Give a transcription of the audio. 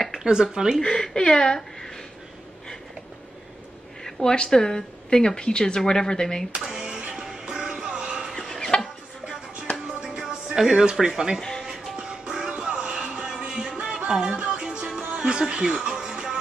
Was it funny? Yeah. Watch the thing of peaches or whatever they made. Okay, that was pretty funny. Oh, he's so cute.